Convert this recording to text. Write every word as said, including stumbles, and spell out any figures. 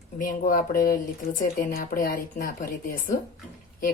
Mango આપણે લીધું છે તેને આપણે આ રીતના ભરી દઈશું. એક.